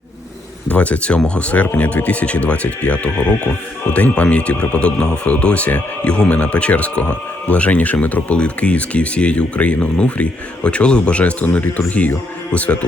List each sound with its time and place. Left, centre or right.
0.7 s speech: left